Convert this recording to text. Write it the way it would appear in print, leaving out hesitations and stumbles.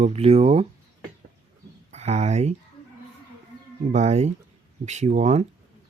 WI by V1।